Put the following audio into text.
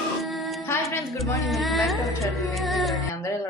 Hi friends, good morning, welcome back to our channel. అందరూ ఎలా